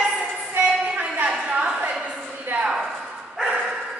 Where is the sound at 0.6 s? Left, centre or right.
Centre.